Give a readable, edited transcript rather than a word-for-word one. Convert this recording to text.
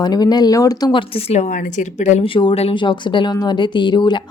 അവന് പിന്നെ എല്ലായിടത്തും കുറച്ച് സ്ലോ ആണ്. ചെരുപ്പിടലും ഷൂടലും ഷോക്സ് ഇടലും ഒന്നും അവന്റെ തീരൂല.